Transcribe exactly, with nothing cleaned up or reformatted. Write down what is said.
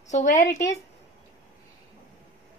So where it is?